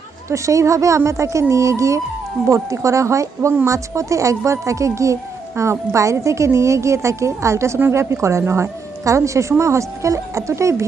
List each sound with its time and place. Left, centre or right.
0.3 s a woman's voice: right